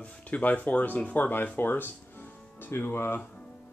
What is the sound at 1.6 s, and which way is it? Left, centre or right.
Speech, left.